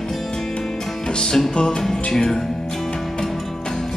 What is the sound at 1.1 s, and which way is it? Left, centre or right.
Music, centre.